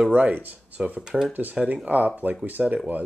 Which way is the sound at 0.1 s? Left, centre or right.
Right.